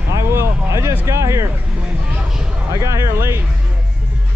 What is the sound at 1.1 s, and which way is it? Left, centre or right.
Speech, right.